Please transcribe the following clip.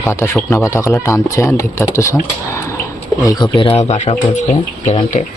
পাতা শুকনো পাতাগুলো টানছে, দেখতে পাচ্ছ। এই খোপেরা বাসা করবে গ্যারান্টি।